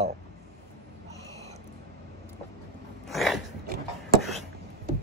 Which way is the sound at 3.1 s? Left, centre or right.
Centre.